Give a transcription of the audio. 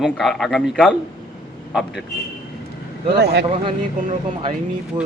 এবং আগামীকাল আপডেট করব। দাদা, মাথাভাঙা নিয়ে কোনো রকম আইনি